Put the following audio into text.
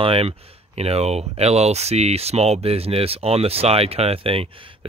You know, LLC, small business, on the side kind of thing.